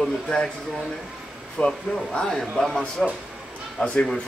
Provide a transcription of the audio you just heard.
The taxes on there? Fuck no. I am by myself. I say when.